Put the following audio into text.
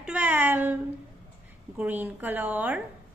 12. Green color.